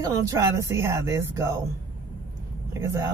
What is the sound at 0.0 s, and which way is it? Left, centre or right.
Speech, centre.